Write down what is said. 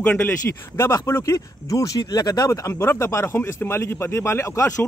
ګنډل شي، دا به خپلو کې جوړ شي. لکه دا به د امدورفت لپاره هم استعمالېږي په دې باندې او کار شروع.